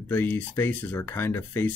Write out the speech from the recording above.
These faces are kind of facing.